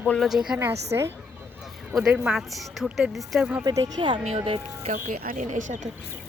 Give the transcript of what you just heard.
বললো যে এখানে আছে, ওদের মাছ ধরতে ডিস্টার্ব হবে দেখে আমি ওদের কাউকে আনি নাই সাথে।